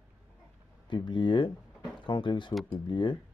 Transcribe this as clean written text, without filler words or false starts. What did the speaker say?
Publier. Quand on clique sur publier,